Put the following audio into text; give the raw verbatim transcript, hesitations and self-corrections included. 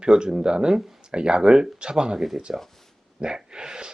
높여준다는 약을 처방하게 되죠. 네.